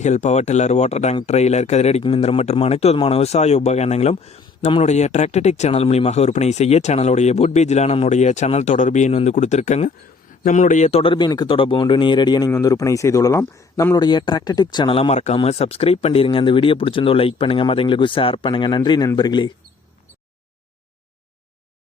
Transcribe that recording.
Power tiller, water tank, trailer, கதிரடிக்கும் இயந்திரம் மற்றும் அனைத்து விதமான விவசாய உபகரணங்களும் நம்மளுடைய Tractor Tech channel மூலியமாக விற்பனை செய்ய சேனலுடைய போட் பேஜில் நம்மளுடைய சேனல் தொடர்பு எண் வந்து கொடுத்துருக்காங்க. நம்மளுடைய தொடர்பு எண்ணுக்கு தொடர்பு கொண்டு நேரடியாக நீங்கள் வந்து விற்பனை செய்து கொள்ளலாம். நம்மளுடைய டிராக்டர்டெக் சேனலை மறக்காமல் சப்ஸ்கிரைப் பண்ணிடுங்க. அந்த வீடியோ பிடிச்சிருந்தோ லைக் பண்ணுங்கள், மற்றவங்களுக்கு ஷேர் பண்ணுங்கள். நன்றி நண்பர்களே.